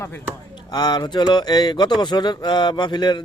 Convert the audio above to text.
আর হচ্ছে হলো এই গত বছরের মাহফিলের।